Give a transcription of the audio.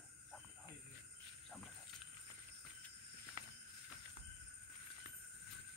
সামনে।